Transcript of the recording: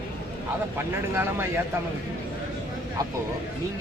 அதை பன்னெடுங்காலமாக ஏற்றாம விட்டுட்டீங்க. அப்போது நீங்கள்.